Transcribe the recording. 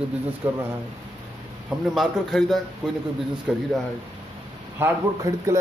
Business कर रहा है। हमने मार्कर खरीदा, कोई ना कोई बिजनेस कर ही रहा है। हार्डबोर्ड खरीद के।